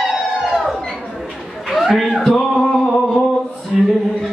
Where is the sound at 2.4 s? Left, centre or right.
Centre.